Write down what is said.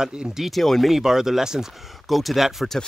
In detail in many of our other lessons. Go to that for